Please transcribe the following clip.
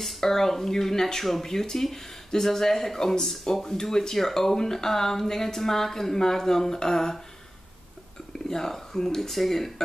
Earl New Natural Beauty. Dus dat is eigenlijk om ook do-it-your-own dingen te maken, maar dan, ja, hoe moet ik het zeggen?